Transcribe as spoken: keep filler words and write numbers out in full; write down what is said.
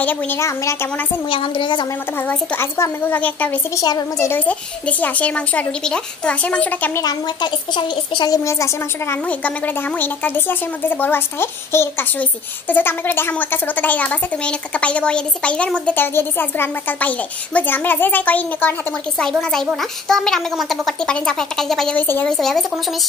ভাইরা বোনেরা, আমরা কেমন আছেন? মুই আলহামদুলিল্লাহ জমের মতো ভালো আছি। তো আজকে আমাকে লগে একটা রেসিপি শেয়ার করবো, যেটা হইছে দেশি হাঁসের মাংস আর রুটি পিঠা। তো হাঁসের মাংসটা কেমনে রানমু, একটা স্পেশালি স্পেশালি মুই আজ হাঁসের মাংসটা রানমু এক গামে করে দেখামু। এই একটা দেশি হাঁসের মধ্যে যে বড় হাঁস থাকে সেই কাশ হইছি। তো যেহেতু আমি করে দেখামু, একটা ছোট তো দেখাই লাভ আছে। তুমি এই একটা পাইরে বইয়ে দিছি, পাইরার মধ্যে তেল দিয়ে দিছি, আজকে রানমু একটা পাইরে, বুঝছেন? আমরা যে যাই কই কন হাতে মোর কিছু আইবো না যাইবো না। তো আমি আমি মন্তব্য করতে পারেন যে একটা কাইজা পাইরা হইছে, ইয়া হইছে, ইয়া হইছে, কোনো সময়।